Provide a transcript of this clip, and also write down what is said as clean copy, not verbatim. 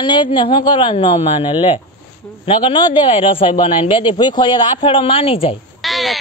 માને જ ને, શું કરવાનું? ન માને લે, નકર ન દેવાય રસોઈ બનાવીને. બે દી ભૂખો રે તો આફેડો માની જાય.